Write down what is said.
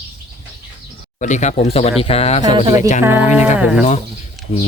สวัสดีครับผมสวัสดีครับ สวัสดีอาจารย์น้อยนะครับผมเนาะ